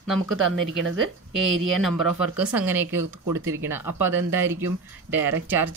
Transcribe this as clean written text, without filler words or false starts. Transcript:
നമുക്ക് തന്നിരിക്കുന്നത് area, number of workers അങ്ങനെയൊക്കെ കൊടുത്തിരിക്കണം. അപ്പോൾ അതെന്തായിരിക്കും? Direct charge.